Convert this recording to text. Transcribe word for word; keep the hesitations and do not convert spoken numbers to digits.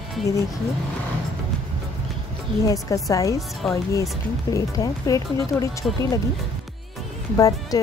ये देखिए, ये है इसका साइज़ और ये इसकी प्लेट है। प्लेट मुझे थोड़ी छोटी लगी, बट।